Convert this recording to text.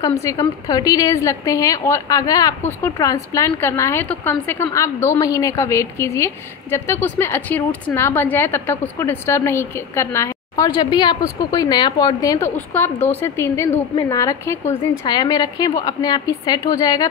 कम से कम 30 डेज़ लगते हैं और अगर आपको उसको ट्रांसप्लांट करना है तो कम से कम आप 2 महीने का वेट कीजिए। जब तक उसमें अच्छी रूट्स ना बन जाए तब तक उसको डिस्टर्ब नहीं करना है। और जब भी आप उसको कोई नया पॉट दें तो उसको आप 2 से 3 दिन धूप में ना रखें, कुछ दिन छाया में रखें, वो अपने आप ही सेट हो जाएगा।